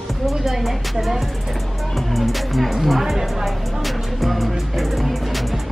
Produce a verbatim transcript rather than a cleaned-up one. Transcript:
What was I next to that?